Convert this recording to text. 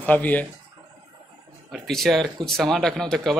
भी है और पीछे अगर कुछ सामान रखना हो तो कवर।